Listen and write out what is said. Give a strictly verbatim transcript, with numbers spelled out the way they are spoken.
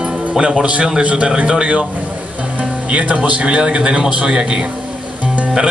Una porción de su territorio y esta posibilidad que tenemos hoy aquí. De